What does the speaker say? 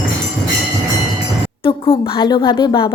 তো খুব ভালোভাবে বাবা।